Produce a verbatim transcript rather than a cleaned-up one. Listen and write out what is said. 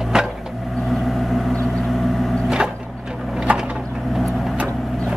(no speech)